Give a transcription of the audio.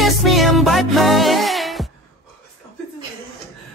Kiss me and bite me.